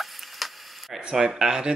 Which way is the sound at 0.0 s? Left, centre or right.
Centre.